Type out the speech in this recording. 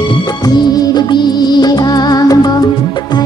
Irbi angbong.